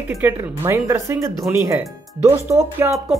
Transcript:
Cricketer Mahendra Singh Dhoni है। दोस्तों, क्या आपको